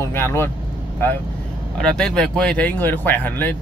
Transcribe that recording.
1.000 luôn. Đấy. Đợt Tết về quê thấy người nó khỏe hẳn lên.